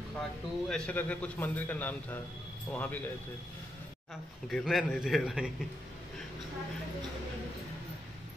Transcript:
खाटू ऐसे करके कुछ मंदिर का नाम था, वहाँ भी गए थे। आप गिरने नहीं दे रही।